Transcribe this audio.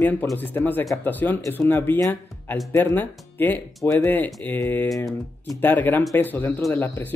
Por los sistemas de captación es una vía alterna que puede quitar gran peso dentro de la presión.